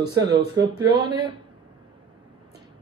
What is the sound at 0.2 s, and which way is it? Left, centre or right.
Speech, centre.